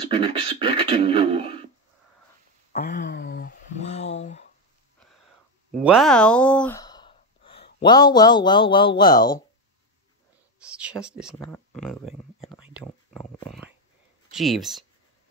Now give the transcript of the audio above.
Been expecting you. Oh, well. Well. This chest is not moving, and I don't know why. Jeeves.